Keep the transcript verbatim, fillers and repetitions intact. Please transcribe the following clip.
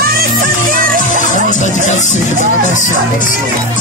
Guarda di cazzo,